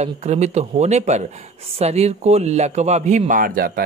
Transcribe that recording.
संक्रमित होने पर शरीर को लकवा भी मार जाता है।